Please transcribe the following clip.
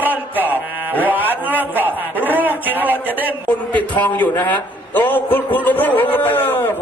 ร่อนกรอบหวานร่อนกรอบลูกชิ้นเราจะเด้ง คุณปิดทองอยู่นะฮะ โอ้คุณก็พูดผมก็ไป